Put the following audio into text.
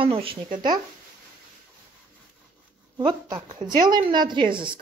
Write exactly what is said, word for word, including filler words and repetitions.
Позвоночника, да? Вот так. Делаем надрезы.